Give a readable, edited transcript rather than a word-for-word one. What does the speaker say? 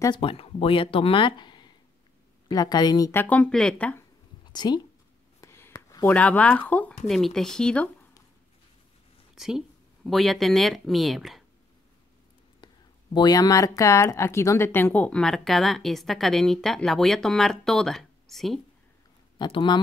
Bueno, voy a tomar la cadenita completa, ¿sí? Por abajo de mi tejido, ¿sí? Voy a tener mi hebra. Voy a marcar aquí donde tengo marcada esta cadenita, la voy a tomar toda, ¿sí? La tomamos.